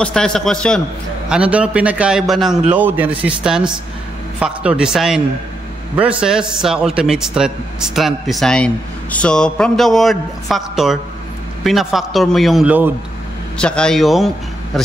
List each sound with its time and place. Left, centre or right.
0.0 s speech: centre
13.6 s speech: centre